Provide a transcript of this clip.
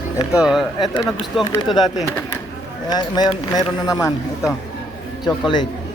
Ito nagustuhan ko ito dati. Mayroon na naman ito. Chocolate.